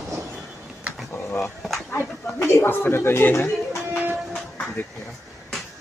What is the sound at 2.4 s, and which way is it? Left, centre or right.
Speech, left.